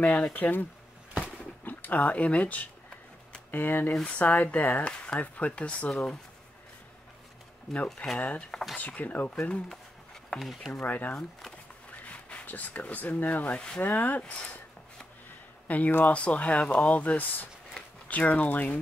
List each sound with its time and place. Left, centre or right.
0.1 s speech: left
1.2 s a sound: left
3.5 s speech: left
4.0 s speech: left
4.4 s speech: left
4.8 s speech: left
5.9 s speech: centre
8.2 s speech: left
9.3 s speech: centre
10.3 s speech: centre
10.9 s speech: left
15.7 s speech: left
16.1 s speech: left
17.0 s speech: left